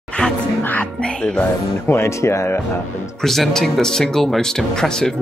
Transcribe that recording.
That's madness. I have no idea how it happened. Presenting the single most impressive